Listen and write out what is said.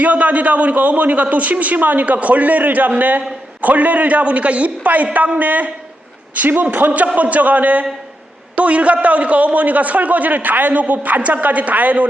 뛰어다니다 보니까 어머니가 또 심심하니까 걸레를 잡네. 걸레를 잡으니까 이빠이 닦네. 집은 번쩍번쩍하네. 또 일 갔다 오니까 어머니가 설거지를 다 해놓고 반찬까지 다 해놓네.